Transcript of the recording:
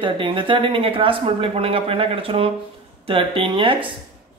13. இந்த 13 நீங்கள் cross multiply பண்ணுங்க. அப்போ என்ன கிடச்சிரும்? 13x.